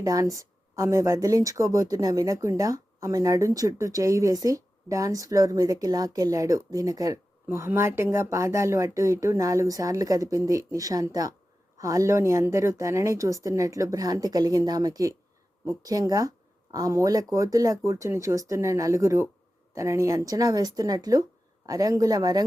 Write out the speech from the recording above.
Dance. ఆమె వదిలించుకోబోతున్న వినకుండా ఆమె నడుం చుట్టూ చేయి వేసి డాన్స్ ఫ్లోర్ మీదకి లాక్కెళ్లాడు దినకర్. మొహమాటంగా పాదాలు అటు ఇటు 4 సార్లు కదిపింది నిశాంత. హాల్లోని అందరూ తననే చూస్తున్నట్లు భ్రాంతి కలిగింది ఆమెకి. ముఖ్యంగా ఆ మూల కోతులా కూర్చుని చూస్తున్న నలుగురు తనని అంచనా వేస్తున్నట్లు అరంగుల.